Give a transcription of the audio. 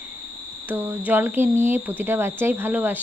তো জলকে নিয়ে প্রতিটা বাচ্চাই ভালোবাসে।